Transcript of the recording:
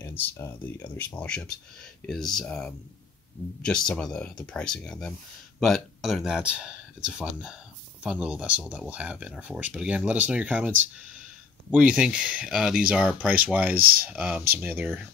and the other smaller ships is just some of the pricing on them. But other than that, it's a fun little vessel that we'll have in our force. But again, let us know your comments, where you think these are price-wise, some of the other